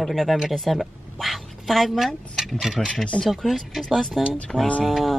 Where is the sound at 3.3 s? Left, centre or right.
Centre.